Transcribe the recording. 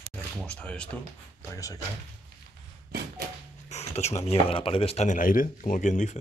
Mirad cómo está esto, para que se cae. Uf, está hecho una mierda, la pared está en el aire, como quien dice.